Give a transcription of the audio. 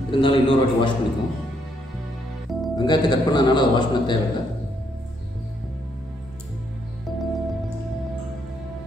இருந்தாலும் இன்னொரு வாட்டி வாஷ் பண்ணிக்குவோம். வெங்காயத்தை கட் பண்ணதுனால அதை வாஷ் பண்ண தேவையில்லை.